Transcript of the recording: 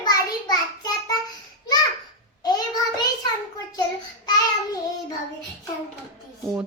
বাড়ির বাচ্চাটা না এইভাবেই স্নান করছিল, তাই আমি এইভাবে স্নান করতেছি। ও।